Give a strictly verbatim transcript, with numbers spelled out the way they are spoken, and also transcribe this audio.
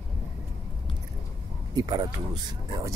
Y para tus